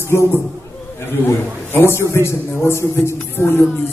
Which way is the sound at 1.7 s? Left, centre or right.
Left.